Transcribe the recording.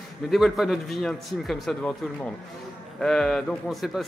Ne dévoile pas notre vie intime comme ça devant tout le monde. Donc on ne sait pas.